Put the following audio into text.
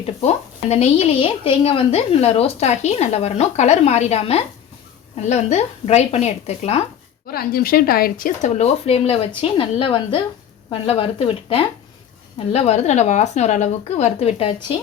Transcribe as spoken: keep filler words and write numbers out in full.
விட்டுப்போம். அந்த நெய்யிலேயே தேங்காய் வந்து நல்லா ரோஸ்ட் ஆகி நல்லா வரணும். கலர் மாறிடாமல் நல்லா வந்து ட்ரை பண்ணி எடுத்துக்கலாம். ஒரு அஞ்சு நிமிஷம் கிட்ட ஆயிடுச்சு. ஸ்டவ் லோ ஃப்ளேமில் வச்சு நல்லா வந்து நல்லா வறுத்து விட்டுட்டேன். நல்லா வறுத்து நல்லா வாசனை வர அளவுக்கு வறுத்து விட்டாச்சு.